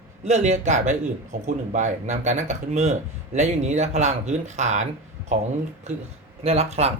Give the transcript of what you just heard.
เลือก rear guard ใบอื่นของคุณหนึ่งใบนำการ์ดนั้นกลับขึ้นมือ และ unit นี้ได้พลังพื้นฐานของได้รับพลัง